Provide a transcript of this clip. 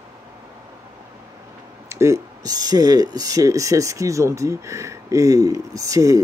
Et c'est ce qu'ils ont dit. Et c'est